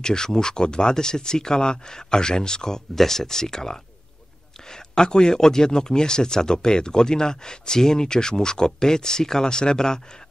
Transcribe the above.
Ćeš muško 20 sikala, a žensko 10 sikala. Ako je od jednog mjeseca do 5 godina, cijenit ćeš muško 5 sikala srebra,